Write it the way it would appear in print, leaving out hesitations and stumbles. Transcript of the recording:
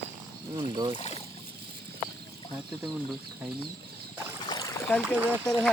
এমন রস হাতে তেমন রস খাইনি। কালকে।